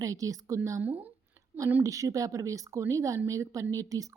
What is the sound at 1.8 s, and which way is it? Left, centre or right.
Speech, right.